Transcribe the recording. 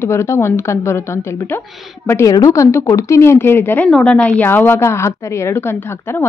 ಬರುತ್ತಾ, ಒಂದು ಕಂತು ಬರುತ್ತಾ ಅಂತ ಹೇಳ್ಬಿಟ್ಟು. ಬಟ್ ಎರಡೂ ಕಂತು ಕೊಡ್ತೀನಿ ಅಂತ ಹೇಳಿದ್ದಾರೆ. ನೋಡೋಣ ಯಾವಾಗ ಹಾಕ್ತಾರೆ, ಎರಡು ಕಂತು ಹಾಕ್ತಾರೆ.